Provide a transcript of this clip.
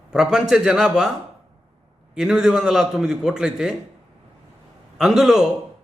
ప్రపంచ జనాభా 809 కోట్లయితే అందులో